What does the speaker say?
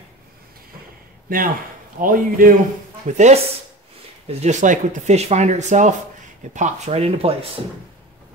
Now, all you do with this is just like with the fish finder itself, it pops right into place.